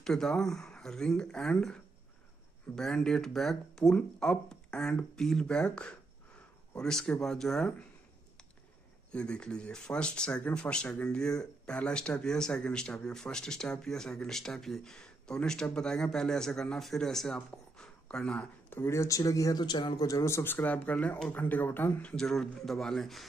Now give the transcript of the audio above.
The ring and bend it back, pull up and peel back. और इसके बाद जो है ये देख लीजिए, first second first second, ये पहला स्टेप ये है, सेकंड स्टेप ये, फर्स्ट स्टेप ये, सेकंड स्टेप ये, दोनों स्टेप बताएंगे। पहले ऐसे करना फिर ऐसे आपको करना है। तो वीडियो अच्छी लगी है तो चैनल को जरूर सब्सक्राइब कर लें और घंटे का बटन जरूर दबा लें।